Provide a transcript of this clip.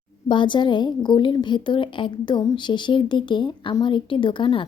বাজারে গলির ভেতরে একদম শেষের দিকে আমার একটি দোকান আছে।